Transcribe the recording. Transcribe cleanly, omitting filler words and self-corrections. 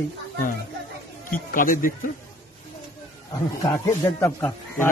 হ্যাঁ, কি কাদের দেখতে? আমি কাকে দেখতাম?